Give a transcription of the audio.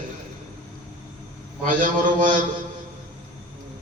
माझ्याबरोबर.